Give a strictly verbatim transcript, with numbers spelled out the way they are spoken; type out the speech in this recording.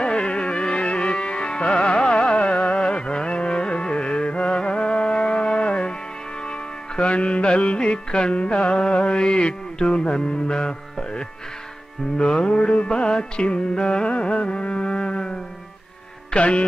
ಕಣ್ಣಲ್ಲಿ ಕಣ್ಣ ಇಟ್ಟು ನನ್ನ ನೋಡು ಬಾ ಚಿನ್ನ. ಕಣ್ಣ.